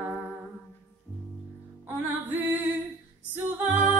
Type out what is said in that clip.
On a vu souvent.